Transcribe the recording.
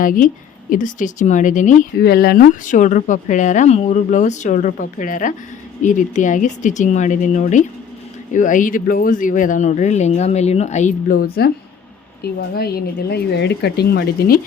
ಇದು ಸ್ಟಿಚ್ ಮಾಡಿದ್ದೀನಿ. ಇವೆಲ್ಲನೂ ಶೋಲ್ಡ್ರ್ ಪಫ್ ಹೇಳ್ಯಾರ, ಮೂರು blouse shoulder puff ಹೇಳ್ಯಾರ. ಈ ರೀತಿಯಾಗಿ ಸ್ಟಿಚಿಂಗ್ ಮಾಡಿದ್ದೀನಿ ನೋಡಿ. ಇವು ಐದು ಬ್ಲೌಸ್ ಇವೆ ಅದಾವ ನೋಡ್ರಿ. ಲೆಹಂಗಾ ಮೇಲಿನೂ ಐದು ಬ್ಲೌಸ್. ಇವಾಗ ಏನಿದೆಲ್ಲ, ಇವು ಎರಡು ಕಟಿಂಗ್ ಮಾಡಿದ್ದೀನಿ.